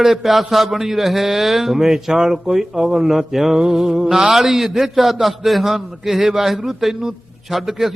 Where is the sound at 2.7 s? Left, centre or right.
Centre.